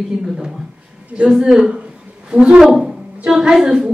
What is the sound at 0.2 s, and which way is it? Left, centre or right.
Speech, centre.